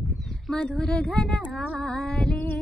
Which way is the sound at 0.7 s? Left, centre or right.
Centre.